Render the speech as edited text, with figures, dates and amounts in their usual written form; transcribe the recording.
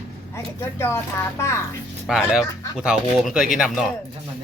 ไอ้ก็จดจอถาป้า ป้าแล้วผู้เฒ่าโหมันเคยกินน้ำเนาะ